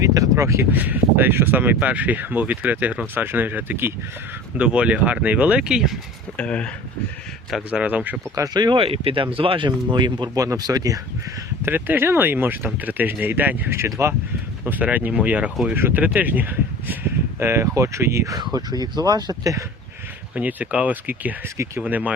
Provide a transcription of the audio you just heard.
Вітер трохи. Той, що самий перший був відкритий ґрунт саджений, вже такий доволі гарний, великий. Так, зараз вам ще покажу його і підемо зважимо моїм бурбоном сьогодні 3 тижні. Ну і може там 3 тижні і день чи два. Ну, в середньому я рахую, що 3 тижні. Хочу їх зважити. Мені цікаво, скільки вони мають.